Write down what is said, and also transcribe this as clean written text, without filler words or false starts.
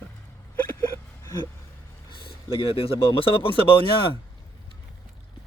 Lagyan natin ng sabaw. Masarap ang sabaw niya.